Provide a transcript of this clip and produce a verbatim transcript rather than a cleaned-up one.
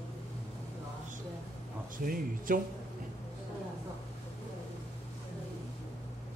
啊，孙宇中。